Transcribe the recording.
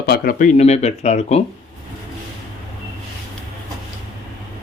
பார்க்குறப்ப இன்னுமே பெட்டராக இருக்கும்.